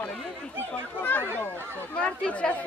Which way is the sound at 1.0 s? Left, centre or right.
Left.